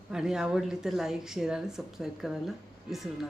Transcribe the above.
आणि आवडली तर लाईक, शेअर आणि सबस्क्राईब करायला विसरू नका.